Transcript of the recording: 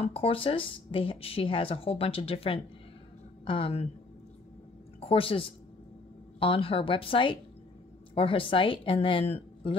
Courses. She has a whole bunch of different courses on her website or her site, and then